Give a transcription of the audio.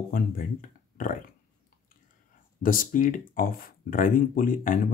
Open belt drive. The speed of driving pulley annual.